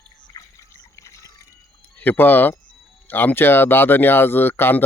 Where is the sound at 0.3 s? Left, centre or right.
Left.